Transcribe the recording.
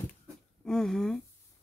Угу.